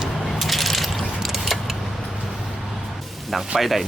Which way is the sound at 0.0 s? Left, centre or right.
Centre.